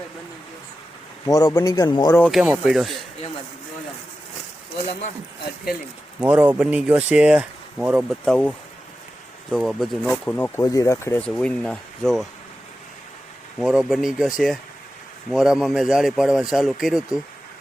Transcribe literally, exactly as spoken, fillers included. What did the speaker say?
મોરો બની ગયો ને? મોરો કેમો પડ્યો છે? મોરો બની ગયો છે. મોરો બતાવું, જોવો, બધું નોખું નોખું હજી રખડે છે ઉઈનના. જોવો, મોરો બની ગયો છે. મોરામાં મેં જાળી પાડવાનું ચાલુ કર્યું હતું.